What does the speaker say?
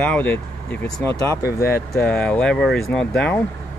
Without it, if it's not up, if that lever is not down,